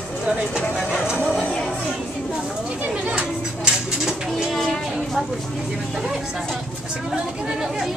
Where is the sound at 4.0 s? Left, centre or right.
Centre.